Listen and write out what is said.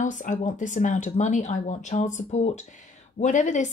I want this amount of money, I want child support. Whatever this